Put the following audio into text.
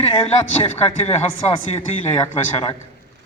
Evlat şefkati ve hassasiyetiyle yaklaşarak.